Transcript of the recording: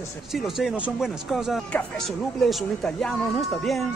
Sí lo sé, no son buenas cosas. Café soluble es un italiano, no está bien.